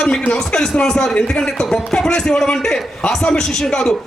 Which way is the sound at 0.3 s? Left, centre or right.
Centre.